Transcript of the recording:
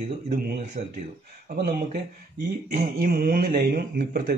ചെയ്തു, ഇത് മൂന്ന് സെലക്ട് ചെയ്തു. അപ്പോൾ നമുക്ക് ഈ മൂന്ന് ലൈനും ഇപ്പുറത്തേക്ക്.